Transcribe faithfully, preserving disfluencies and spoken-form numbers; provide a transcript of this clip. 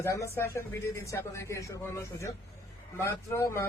জান্নাত fashion BD দিচ্ছে আপনাদেরকে এই সুবর্ণ সুযোগ মাত্র।